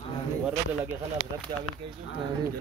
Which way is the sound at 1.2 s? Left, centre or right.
Right.